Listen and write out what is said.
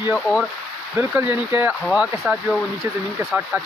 है और बिल्कुल यानी कि हवा के साथ जो है वो नीचे ज़मीन के साथ टच।